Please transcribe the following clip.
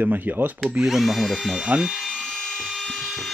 Mal hier ausprobieren, machen wir das mal an.